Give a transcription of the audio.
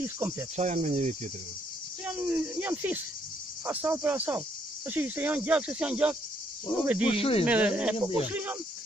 Fis komplet. Qa janë me njëri tjetrin? Janë fis. Hasall për hasall. Tash se janë gjak, se s'janë gjak, nuk e di. Me po kushërinj janë.